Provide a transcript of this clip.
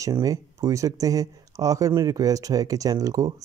में पूछ सकते हैं। आखिर में रिक्वेस्ट है कि चैनल को।